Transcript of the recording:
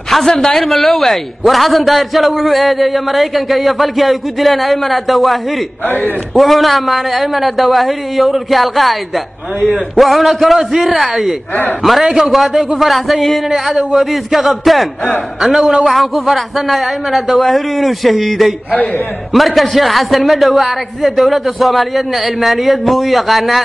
Xasan Daahir ma loo waayey? War Xasan Daahir shalay wuxuu eedeeyey Maraykanka iyo falkii ay ku dileen Ayman Adawaahiri, wuxuuna ammaanay Ayman Adawaahiri iyo ururkii Alqaacida. Wuxuuna kaloo sii raaciyey, Maraykanku hadday ku faraxsan yihiin inay cadowgoodii iska qabteen, annaguna waxaan ku faraxsannahay Ayman Adawaahiri inuu shahiiday. Marka Sheekh Xasan ma dhowa aragtida dowladda Soomaaliyeedna cilmaaniyad buu u yaqaanaa.